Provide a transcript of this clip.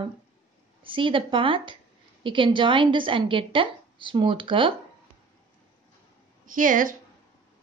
See the path, you can join this and get a smooth curve. Here.